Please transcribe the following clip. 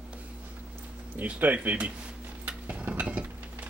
You stay, Phoebe.